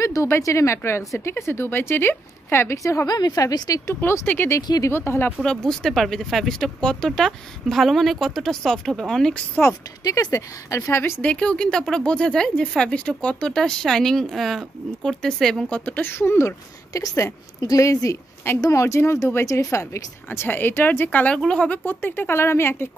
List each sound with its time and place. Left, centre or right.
0.0 s speech: left
3.2 s a woman's voice: left
3.8 s speech: left
4.6 s a woman's voice: left
4.8 s speech: left
5.4 s speech: centre
10.0 s speech: left
10.9 s speech: left
11.2 s speech: centre
15.7 s speech: left
20.2 s speech: left
21.4 s speech: centre; by 22.8 s left